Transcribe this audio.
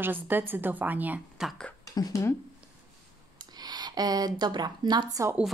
Że zdecydowanie tak. Dobra, na co uważać?